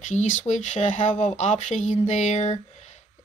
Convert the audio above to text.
G-switch have an option in there.